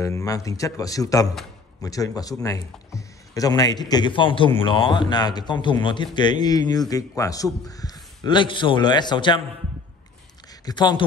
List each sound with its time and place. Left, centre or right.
0.0 s speech: centre
10.6 s speech: centre